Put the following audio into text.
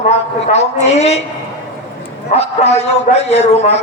মা বিকাউমিহি হাত্তা ইউগাইয়িরু মা।